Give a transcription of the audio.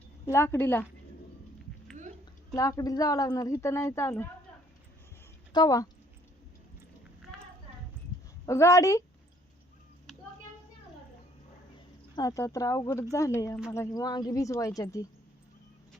लाकडीला लाकडीला जावं लागणार, इथं नाही चालू. कवा गाडी? आता तर अवघड झालंय आम्हाला. ही वांगी भिजवायच्या ती.